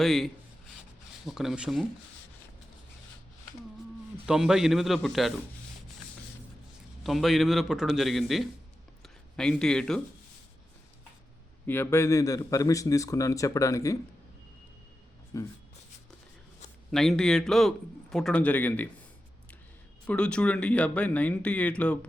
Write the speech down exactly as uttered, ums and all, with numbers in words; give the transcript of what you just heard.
ఒక నిమిషము, తొంభై ఎనిమిదిలో పుట్టాడు. తొంభై ఎనిమిదిలో పుట్టడం జరిగింది, నైంటీ ఎయిట్. ఈ అబ్బాయి దగ్గర పర్మిషన్ తీసుకున్నాను చెప్పడానికి. నైంటీ ఎయిట్లో పుట్టడం జరిగింది. ఇప్పుడు చూడండి, ఈ అబ్బాయి నైంటీ ఎయిట్లో.